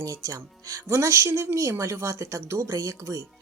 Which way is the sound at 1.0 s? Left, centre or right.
Right.